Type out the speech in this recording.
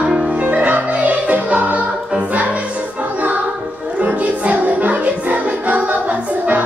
Родные дела совершу сполна, руки целы, ноги целы, голова цела.